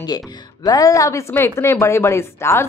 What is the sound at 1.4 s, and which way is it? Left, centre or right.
Speech, left.